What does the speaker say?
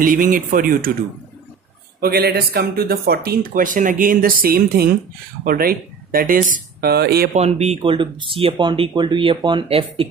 Leaving it for you to do. Okay, let us come to the 14th question. Again, the same thing. All right, that is A upon B equal to C upon D equal to E upon F.